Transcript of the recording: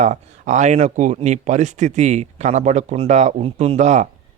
ఆయనకు నీ పరిస్థితి కనబడకుండా ఉంటుందా?